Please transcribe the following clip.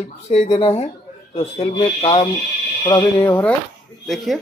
से ही देना है, तो सेल्फ में काम थोड़ा भी नहीं हो रहा है। देखिए।